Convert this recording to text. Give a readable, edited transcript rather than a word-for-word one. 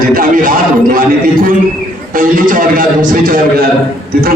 जिथं आम्ही राहत होतो आणि तिथून पहिलीच्या वर्गात, दुसरीच्या वर्गात तिथून.